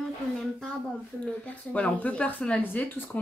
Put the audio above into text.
Qu'on n'aime pas, on peut le personnaliser. Voilà, on peut personnaliser tout ce qu'on